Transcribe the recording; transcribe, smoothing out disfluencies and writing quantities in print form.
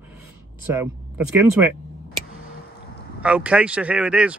So let's get into it. Okay, so here it is.